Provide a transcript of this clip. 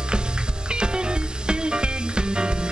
(no speech)